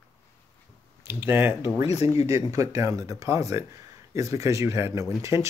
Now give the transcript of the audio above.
that the reason you didn't put down the deposit is because you had no intention.